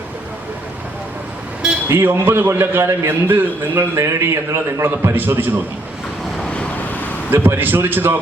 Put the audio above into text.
ഈ 9 കൊല്ലക്കാലം എന്ത് നിങ്ങൾ നേടി എന്നുള്ളത് നിങ്ങളൊന്ന് പരിശോധിച്ച് നോക്കി. ഇത് പരിശോധിച്ച്.